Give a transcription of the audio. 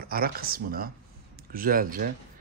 Ara kısmına güzelce.